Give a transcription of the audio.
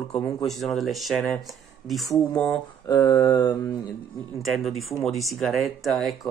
Comunque ci sono delle scene di fumo, intendo di fumo di sigaretta, ecco.